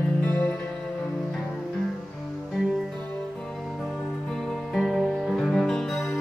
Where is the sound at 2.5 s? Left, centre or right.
Centre.